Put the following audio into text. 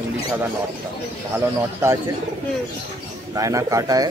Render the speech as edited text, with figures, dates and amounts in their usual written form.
সাদা নটটা ভালো নটটা আছে, ডায়না কাটায়।